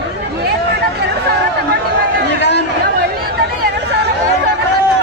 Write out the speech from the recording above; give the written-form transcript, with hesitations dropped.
ಏನ್ ಮಾಡೋದು 2000 ತಗೊಂಡು ಇವಾಗ? ಈಗ ನಾವು ಹಳ್ಳಿಯಿಂದಲೇ 2000 3000.